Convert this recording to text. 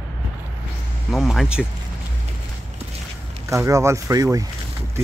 No manches. Acá arriba va el freeway.